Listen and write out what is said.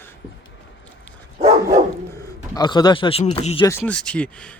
Arkadaşlar, şimdi diyeceksiniz ki.